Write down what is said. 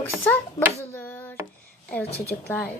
Yoksa bozulur. Evet çocuklar.